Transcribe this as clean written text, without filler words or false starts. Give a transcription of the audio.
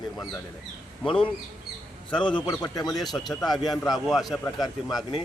निर्माण झालेला आहे. म्हणून सर्व झोपडपट्ट्यामध्ये स्वच्छता अभियान राबवा अशा प्रकारची मागणी.